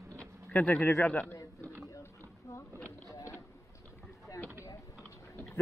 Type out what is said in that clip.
Kenton, can you grab that?